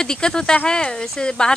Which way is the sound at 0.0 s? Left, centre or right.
Centre.